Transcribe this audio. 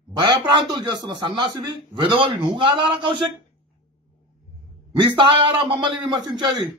భయప్రాంతులు చేస్తున్న సన్నాసివి, వెధవవి నువ్వు కాదారా కౌశిక్? నీ స్థాయారా మమ్మల్ని విమర్శించేది?